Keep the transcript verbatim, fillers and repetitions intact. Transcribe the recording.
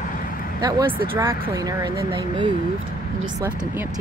That was the dry cleaner, and then they moved and just left an empty